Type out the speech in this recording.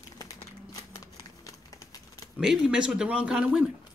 Maybe you mess with the wrong kind of women.